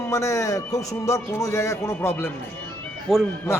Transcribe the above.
মানে খুব সুন্দর, কোনো জায়গায় কোনো প্রবলেম নেই। না।